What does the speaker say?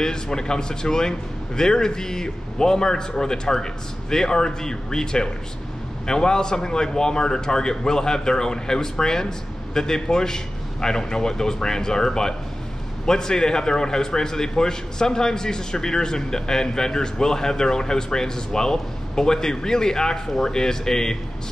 Is when it comes to tooling, they're the Walmarts or the Targets. They are the retailers. And while something like Walmart or Target will have their own house brands that they push, I don't know what those brands are, but let's say they have their own house brands that they push. Sometimes these distributors and vendors will have their own house brands as well, but what they really act for is a